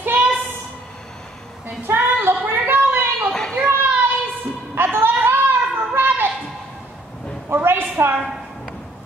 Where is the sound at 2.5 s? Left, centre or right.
Right.